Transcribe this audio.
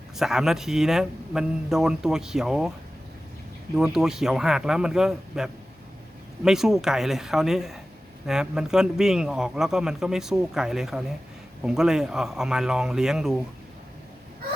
3 นาทีนะ มันโดนตัวเขียวหักแล้วมันก็แบบ ไม่สู้ไก่เลยคราวนี้ นะครับมันก็วิ่งออกแล้วก็มันก็ไม่สู้ไก่เลยคราวนี้ ผมก็เลยเอามาลองเลี้ยงดู